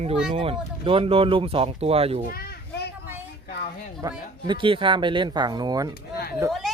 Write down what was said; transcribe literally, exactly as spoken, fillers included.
อยู่นู่น โดนโดนลุมสองตัวอยู่ นิกกี้ข้ามไปเล่นฝั่งโน้น